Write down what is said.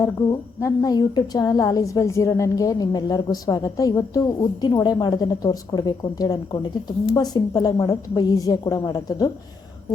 ಎಲ್ಲರಿಗೂ ನನ್ನ YouTube channel all is well 09ಗೆ ನಿಮ್ಮೆಲ್ಲರಿಗೂ ಸ್ವಾಗತ. ಇವತ್ತು ಉದ್ದಿನ ವಡೆ ಮಾಡೋದನ್ನು ತೋರಿಸ್ಕೊಡ್ಬೇಕು ಅಂತೇಳಿ ಅಂದ್ಕೊಂಡಿದ್ದೀನಿ. ತುಂಬ ಸಿಂಪಲಾಗಿ ಮಾಡೋದು, ತುಂಬ ಈಸಿಯಾಗಿ ಕೂಡ ಮಾಡೋಂಥದ್ದು.